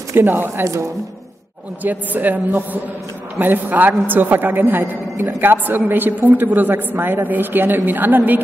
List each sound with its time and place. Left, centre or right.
0.1 s a woman's voice: right
1.8 s a man's voice: right